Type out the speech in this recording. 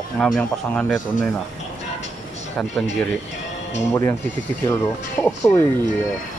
Ngam yang pasangan dia tu ni nah. Ikan tenggiri. Mau beli yang kecil-kecil tu. Oh iya.